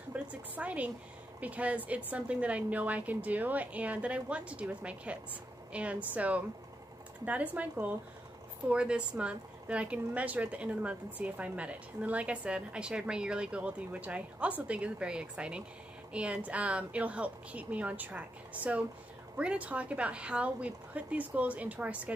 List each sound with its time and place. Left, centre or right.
0.1 s a sound: centre
1.4 s speech: centre
8.6 s speech: centre